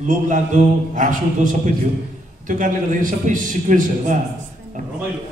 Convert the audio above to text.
लोभ लाग्दो, हाँस उठ्दो सबै थियो। त्यो कारणले गर्दाखेरि सबै सिक्वेन्सहरूमा रमाइलो।